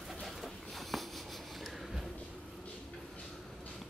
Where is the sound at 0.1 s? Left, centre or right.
Centre.